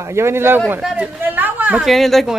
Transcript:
Yo vení luego con el agua. Va que venir con